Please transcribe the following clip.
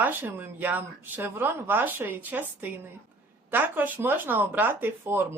Вашим ім'ям, шеврон вашої частини. Також можна обрати форму.